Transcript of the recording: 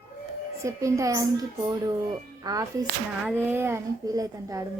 చెప్పిన టయానికి పోడు, ఆఫీస్ నాదే అని ఫీల్ అవుతుంటాడు.